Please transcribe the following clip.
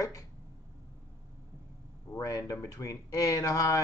Random between Anaheim.